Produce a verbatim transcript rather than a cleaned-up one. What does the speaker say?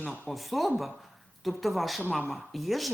Особа, тобто ваша мама, є.